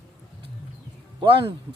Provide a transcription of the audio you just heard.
Kuan.